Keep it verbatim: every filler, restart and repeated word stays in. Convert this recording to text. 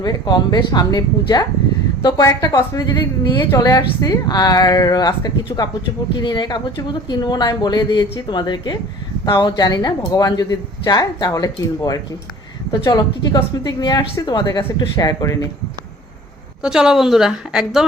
কমবে, সামনে পূজা। তো কয়েকটা কসমেটিক জিনিস নিয়ে চলে আসছি। আর আজকে কিছু কাপড় চোপড় কিনি নাই, কাপড় চোপড় তো কিনবো না আমি বলে দিয়েছি তোমাদেরকে, তাও জানি না, ভগবান যদি চায় তাহলে কিনবো আর কি। তো চলো কী কী কসমেটিক নিয়ে আসছি তোমাদের কাছে একটু শেয়ার করে নিই। তো চলো বন্ধুরা, একদম।